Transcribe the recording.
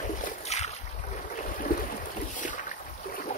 (no speech)